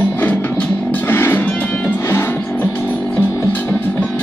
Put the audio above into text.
(no speech)